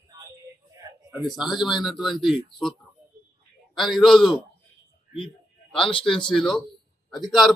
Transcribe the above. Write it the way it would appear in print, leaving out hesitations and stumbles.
అది సహజమైనటువంటి సూత్రం. కానీ ఈరోజు ఈ కాన్స్టిట్యున్సీలో అధికార